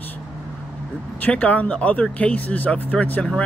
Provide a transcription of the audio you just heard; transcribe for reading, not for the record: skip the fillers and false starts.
Check on the other cases of threats and harassment.